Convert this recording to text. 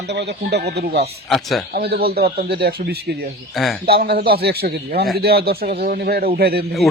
জানতে পারতো কোনটা কতটুকু আছে। আচ্ছা। আমি তো বলতে পারতাম যে এটা 120 কেজি আছে, কিন্তু আমার কাছে তো আছে 100 কেজি। এখন যদি আমার দর্শক আছে উনি ভাই এটা উঠাই দেন।